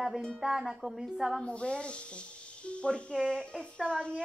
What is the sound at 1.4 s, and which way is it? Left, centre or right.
A child's voice, left.